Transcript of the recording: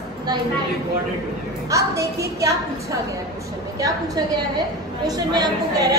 90। अब देखिए क्या पूछा गया है क्वेश्चन में, क्या पूछा गया है क्वेश्चन में आपको कह रहा